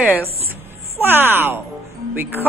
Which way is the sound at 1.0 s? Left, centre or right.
Right.